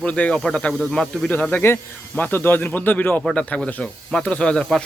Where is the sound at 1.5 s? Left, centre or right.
Left.